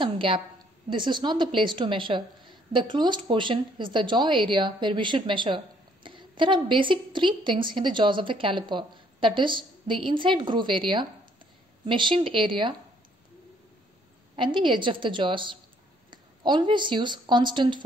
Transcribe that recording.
Some gap. This is not the place to measure. The closed portion is the jaw area where we should measure. There are basic three things in the jaws of the caliper, that is the inside groove area, machined area, and the edge of the jaws. Always use constant